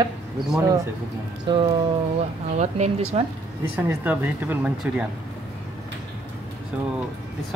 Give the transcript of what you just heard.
Good morning, sir. Good morning. So, what name this one? This one is the vegetable Manchurian. So this